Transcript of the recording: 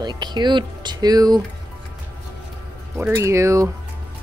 Really cute too. What are you?